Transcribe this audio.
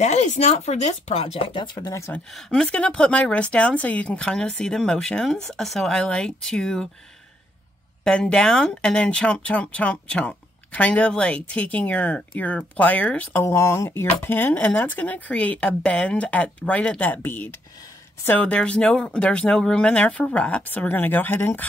That is not for this project. That's for the next one. I'm just going to put my wrist down so you can kind of see the motions. So I like to bend down and then chomp, chomp, chomp, chomp. Kind of like taking your pliers along your pin, and that's going to create a bend at right at that bead. So there's no room in there for wrap. So we're going to go ahead and